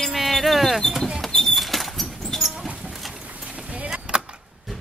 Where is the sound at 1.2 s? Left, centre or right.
Centre.